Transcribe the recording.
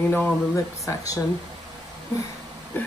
You know, on the lip section.